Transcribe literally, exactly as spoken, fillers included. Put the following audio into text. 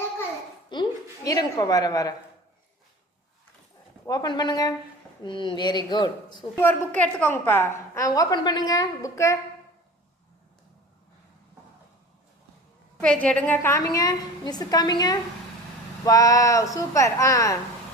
ம் இருங்கப்பா, வர வர. ஓப்பன் பண்ணுங்க. ம், very good, super. Book எடுத்துக்கோங்கப்பா. ஆ, open பண்ணுங்க புக்கை. பேஜ் எடுங்க, காமிங்க, மிஸ்ஸு காமிங்க. Wow, super. ஆ.